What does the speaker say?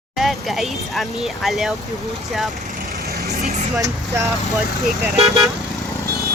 तर गाईज, आम्ही आल्या पिहूच्या 6 मंथचा बर्थडे करायला.